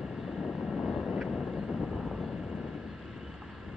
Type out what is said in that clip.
(no speech)